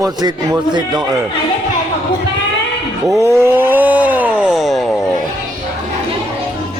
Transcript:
มดสิทธิ์ หมดสิทธิ์เนาะ หมายเลข 8 ของครูแป้ง โอ้